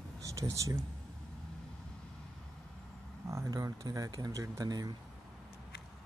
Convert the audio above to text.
Statue. I don't think I can read the name.